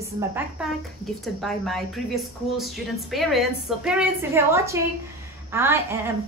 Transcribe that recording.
This is my backpack gifted by my previous school students' parents. So parents, if you're watching, I am